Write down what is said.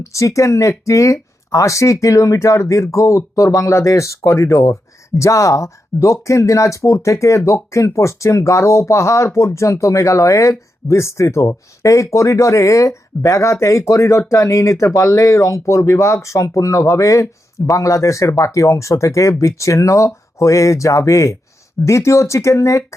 Chicken নেকটি 80 kilometre দীর্ঘ উত্তর Bangladesh corridor, যা দক্ষিণ দিনাজপুর থেকে দক্ষিণ পশ্চিম গারো পাহাড় পর্যন্ত মেঘালয়ের বিস্তৃত। এই করিডোরে ব্যাঘাত, এই করিডোরটা নিয়ে নিতে পারলে রংপুর বিভাগ সম্পূর্ণভাবে বাংলাদেশের বাকি অংশ থেকে বিচ্ছিন্ন হয়ে যাবে। দ্বিতীয় চিকেন নেক।